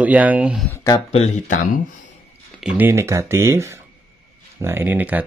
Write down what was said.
Yang kabel hitam ini negatif. Nah, ini negatif.